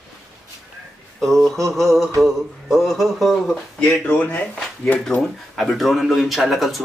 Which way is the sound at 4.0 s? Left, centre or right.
Left.